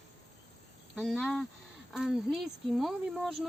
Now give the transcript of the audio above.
На англійській мові можна.